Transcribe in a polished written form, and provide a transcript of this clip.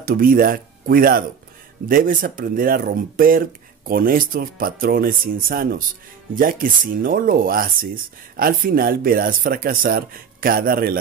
Tu vida, cuidado. Debes aprender a romper con estos patrones insanos, ya que si no lo haces, al final verás fracasar cada relación.